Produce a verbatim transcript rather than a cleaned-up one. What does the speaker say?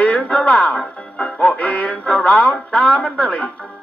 Hands around, oh, hands around, Charming Billy.